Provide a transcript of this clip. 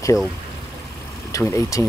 Killed between 18.